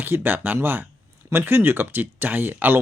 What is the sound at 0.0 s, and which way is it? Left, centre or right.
Speech, right.